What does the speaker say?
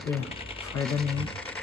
फ़ायदा नहीं है।